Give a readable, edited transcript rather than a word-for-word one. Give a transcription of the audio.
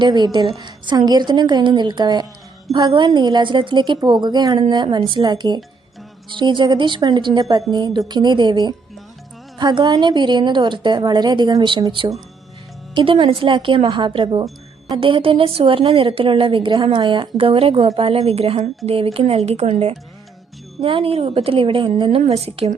വീട്ടിൽ സങ്കീർത്തനം കഴിഞ്ഞ് നിൽക്കവേ ഭഗവാൻ നീലാചലത്തിലേക്ക് പോകുകയാണെന്ന് മനസ്സിലാക്കി ശ്രീ ജഗദീഷ് പണ്ഡിറ്റിന്റെ പത്നി ദുഃഖിനി ദേവി ഭഗവാനെ പിരിയുന്നതോർത്ത് വളരെയധികം വിഷമിച്ചു. ഇത് മനസ്സിലാക്കിയ മഹാപ്രഭു അദ്ദേഹത്തിന്റെ സുവർണ നിറത്തിലുള്ള വിഗ്രഹമായ ഗൗരഗോപാല വിഗ്രഹം ദേവിക്ക് നൽകിക്കൊണ്ട്, ഞാൻ ഈ രൂപത്തിൽ ഇവിടെ എന്നെന്നും വസിക്കും.